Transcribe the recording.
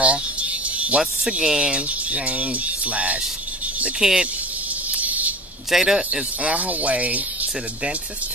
Once again, Jane slash the kid. Jada is on her way to the dentist.